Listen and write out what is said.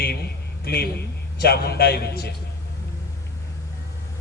क्लीं क्लीं चामुंडाय विच्चे।